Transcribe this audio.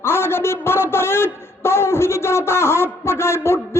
আগামী 12 তারিখ তৌহিদি জনতা হাত পাকায় ভোট।